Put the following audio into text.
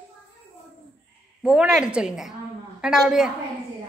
ஒவ்வொன்றா எடுத்து சொல்லுங்க. வேண்டாம் அப்படியே.